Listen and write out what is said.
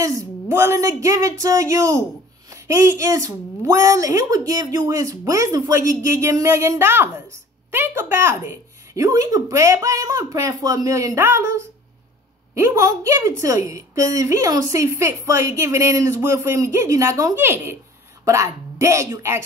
Is willing to give it to you. He is willing. He will give you his wisdom before you give you $1 million. Think about it. He could pray, everybody praying for $1 million. He won't give it to you. Because if he don't see fit for you, give it ain't in his will for him to get, you're not going to get it. But I dare you ask.